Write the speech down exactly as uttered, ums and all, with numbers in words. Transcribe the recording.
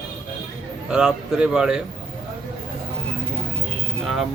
রাত্রে বাড়ে।